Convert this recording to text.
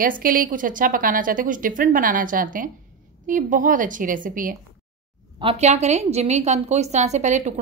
Guest के लिए कुछ अच्छा पकाना चाहते हैं, कुछ डिफरेंट बनाना चाहते हैं, तो ये बहुत अच्छी रेसिपी है। आप क्या करें, जिमीकंद को इस तरह से पहले टुकड़ों